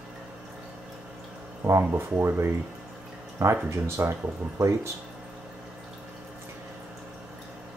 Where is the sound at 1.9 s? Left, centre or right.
Right.